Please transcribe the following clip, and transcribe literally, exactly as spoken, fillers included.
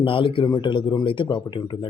నాలుగు కిలోమీటర్ల దూరంలో అయితే ప్రాపర్టీ ఉంటుంది.